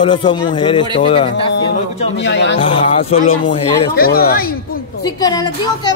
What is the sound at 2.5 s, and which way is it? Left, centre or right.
A man's voice, left.